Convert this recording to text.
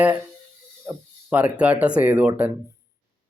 പറക്കാട്ട സേതുവട്ടൻ.